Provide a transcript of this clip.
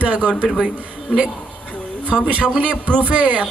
গল্পের বই, মানে সব মিলিয়ে প্রুফে।